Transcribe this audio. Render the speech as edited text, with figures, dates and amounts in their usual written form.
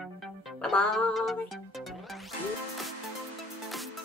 バイバーイ。